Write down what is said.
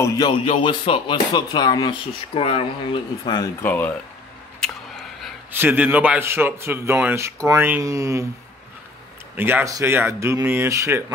Yo, yo, what's up? What's up to all my subscribers? Let me find the card. Shit, did nobody show up to the door and scream? And y'all say y'all do me and shit.